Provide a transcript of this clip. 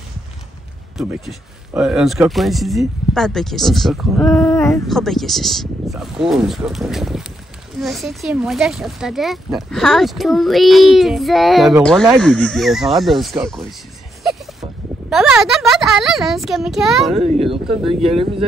تو بکش. Önska کن چیزی؟ بعد بکشش. Önska کن. خب بکشش. صبر کن، önska کن. واسه چی مدش افتاده؟ نه. ها تو. نه، به ما نگو دیگه، فقط önska کن چیزی. بابا، آدم باید الان önska می‌کرد. آره دیگه، دختر داره گره می‌زنه.